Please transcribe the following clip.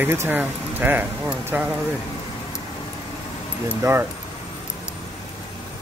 Take your time. I'm tired. I'm tired already. Getting dark.